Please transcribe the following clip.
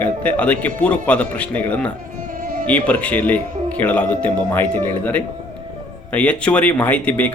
ಅದಕ್ಕೆ ಪೂರಕವಾದ ಪ್ರಶ್ನೆಗಳನ್ನು ಈ ಪರೀಕ್ಷೆಯಲ್ಲಿ ಕೇಳಲಾಗುತ್ತೆ ಎಂಬ ಮಾಹಿತಿಯನ್ನು ಹೇಳಿದ್ದಾರೆ. ಹೆಚ್ಚುವರಿ ಮಾಹಿತಿ.